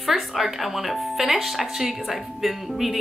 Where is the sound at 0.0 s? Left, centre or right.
Centre.